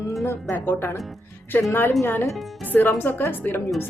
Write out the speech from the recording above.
ബാക്കോട്ടാണ്. പക്ഷെ എന്നാലും ഞാൻ സിറംസ് ഒക്കെ സ്ഥിരം യൂസ്.